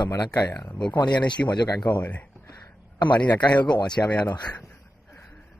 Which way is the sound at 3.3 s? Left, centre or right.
Centre.